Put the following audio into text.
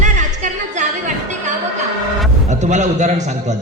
राजकारणात जावे वाटते का व का? तुम्हाला उदाहरण सांगतो.